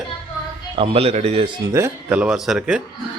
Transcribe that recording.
అంబలి ready చేసింది తెల్లవారుసరికి.